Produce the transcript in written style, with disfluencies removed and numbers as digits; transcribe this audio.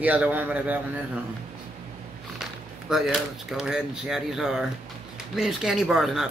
The other one, whatever that one is. But yeah, let's go ahead and see how these are. I mean, Scandibars are not